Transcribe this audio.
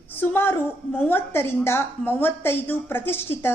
ಸುಮಾರು 30ರಿಂದ 35 ಪ್ರತಿಷ್ಠಿತ.